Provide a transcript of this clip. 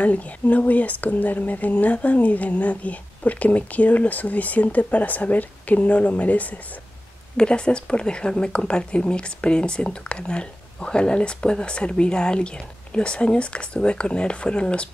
Alguien. No voy a esconderme de nada ni de nadie, porque me quiero lo suficiente para saber que no lo mereces. Gracias por dejarme compartir mi experiencia en tu canal. Ojalá les pueda servir a alguien. Los años que estuve con él fueron los